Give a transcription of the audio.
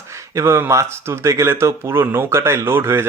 এভাবে মাছ তুলতে গেলে তো পুরো নৌকাটাই লোড হয়ে যায়।